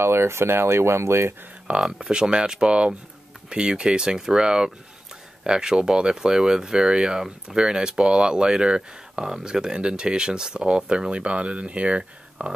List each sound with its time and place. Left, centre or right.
0.0 s speech: right
1.8 s speech: centre